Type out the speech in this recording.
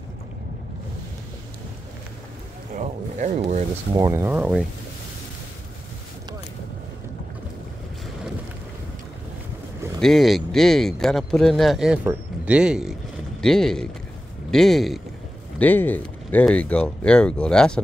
Oh, we're everywhere this morning, aren't we? Dig, dig. Got to put in that effort. Dig, dig, dig, dig. There you go. There we go. That's a